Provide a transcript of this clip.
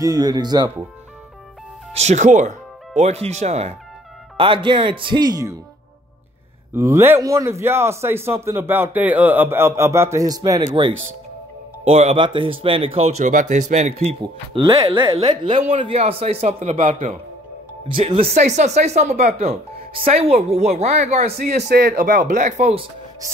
Give you an example. Shakur or Keyshawn, I guarantee you, let one of y'all say something about about the Hispanic race or about the Hispanic culture, about the Hispanic people. Let one of y'all say something about them. Say something about them. Say what Ryan Garcia said about black folks.